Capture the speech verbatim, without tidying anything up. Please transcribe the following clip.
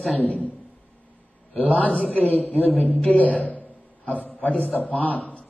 Understanding. Logically, you will be clear of what is the path.